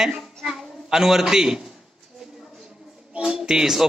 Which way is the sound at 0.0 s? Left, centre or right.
Centre.